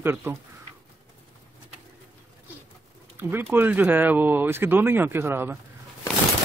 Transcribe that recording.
करता हूँ। बिल्कुल जो है वो इसकी दोनों ही आंखें ख़राब हैं।